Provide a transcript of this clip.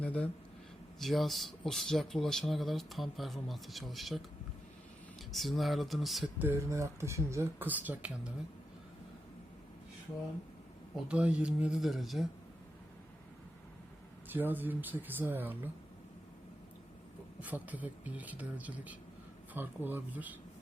Neden? Cihaz o sıcaklığa ulaşana kadar tam performansla çalışacak. Sizin ayarladığınız set değerine yaklaşınca kısacak kendini. Şu an oda 27 derece. Cihaz 28'e ayarlı. Ufak tefek 1-2 derecelik fark olabilir.